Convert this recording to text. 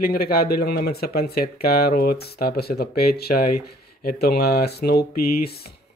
Rekado lang naman sa pansit, carrots, tapos ito pechay, itong snow peas.